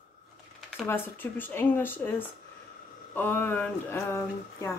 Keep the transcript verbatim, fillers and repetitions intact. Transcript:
Sowas so typisch englisch ist. Und ähm, ja.